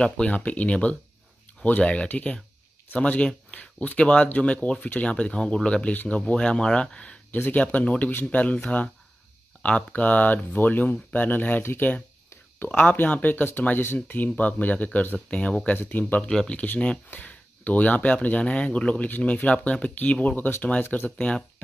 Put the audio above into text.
आपको यहाँ पे इनेबल हो जाएगा, ठीक है, समझ गए। उसके बाद जो मैं एक और फीचर यहाँ पे दिखाऊँ good lock application का, वो है हमारा जैसे कि आपका नोटिफिकेशन पैनल था, आपका वॉल्यूम पैनल है, ठीक है। तो आप यहाँ पे customization theme park में जाके कर सकते हैं। वो कैसे थीम पार्क जो एप्लीकेशन है, तो यहाँ पे आपने जाना है good lock application में, फिर आपको यहाँ पे कीबोर्ड को कस्टमाइज़ कर सकते हैं आप।